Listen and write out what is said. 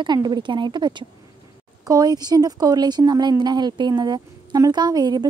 കണ്ടുപിടിക്കാനായിട്ട് പറ്റും. Coefficient of correlation നമ്മളെ എന്തിനാണ് ഹെൽപ്പ് ചെയ്യുന്നത്? നമ്മൾക്ക് ആ വേരിയബിൾ